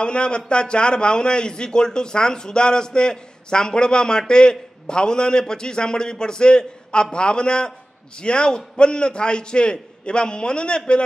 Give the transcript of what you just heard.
ભાવના વત્તા ચાર ભાવના is equal to શાંત સુધારસને સાંભળવા માટે ભાવનાને પછી સાંભળવી પડશે. આ ભાવના જ્યાં ઉત્પન્ન થાય છે એવા મનને પહેલા.